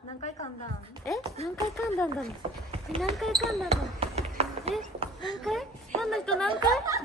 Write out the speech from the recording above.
何回噛んだん？え、何回噛んだんだろう。え、何回噛んだんだろう。え、何回？ファンの人何回？